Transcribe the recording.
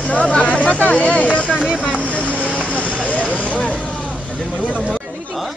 కానీ.